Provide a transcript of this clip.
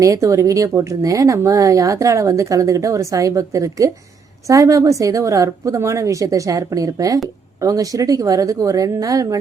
நேற்று ஒரு வீடியோ போட்டிருந்தேன். நம்ம யாத்ரால வந்து கலந்துக்கிட்ட ஒரு சாய் பக்தருக்கு சாய்பாபா செய்த ஒரு அற்புதமான விஷயத்தை ஷேர் பண்ணியிருப்பேன். அவங்க ஷிரடிக்கு வர்றதுக்கு ஒரு 2 நாள் முன்னாடி.